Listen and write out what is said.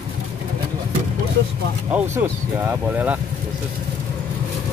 Khusus, Pak. Oh, khusus. Ya, bolehlah khusus.